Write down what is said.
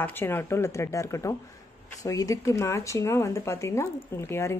Chain ஆகட்டும் இல்லை த்ரெட்டாக இருக்கட்டும். ஸோ இதுக்கு மேட்சிங்காக வந்து பார்த்தீங்கன்னா உங்களுக்கு இயரிங்ஸ்.